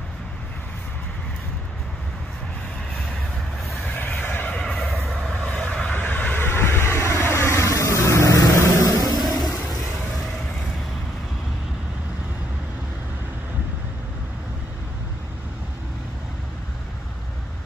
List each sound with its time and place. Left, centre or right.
4.2 s neigh: left
4.6 s neigh: centre
4.8 s a sound: centre
5.3 s vehicle: centre
6.4 s vehicle: left
9.2 s vehicle: centre